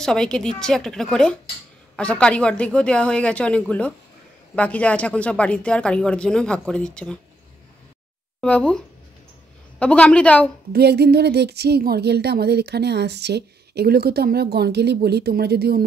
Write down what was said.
সবাইকে দিচ্ছে একটা একটা করে, আর সব কারিগরদেরকেও দেওয়া হয়ে গেছে অনেকগুলো, বাকি যা আছে এখন সব বাড়িতে আর কারিগরের জন্য ভাগ করে দিচ্ছে মা। বাবু বাবু গামলি দাও। দু একদিন ধরে দেখছি এই গরগেলটা আমাদের এখানে আসছে। এগুলোকে তো আমরা গরগেলই বলি, তোমরা যদি অন্য